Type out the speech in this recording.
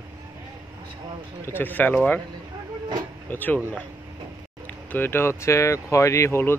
হচ্ছে সালোয়ার, হচ্ছে ওড়না। তো এটা হচ্ছে খয়েরি হলুদ।